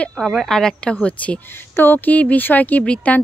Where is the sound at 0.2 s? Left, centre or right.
Centre.